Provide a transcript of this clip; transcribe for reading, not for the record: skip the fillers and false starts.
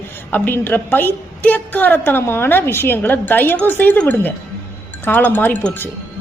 அப்படின்ற பைத்தியக்காரத்தனமான விஷயங்களை தயவு செய்து விடுங்க. காலம் மாறி போச்சு.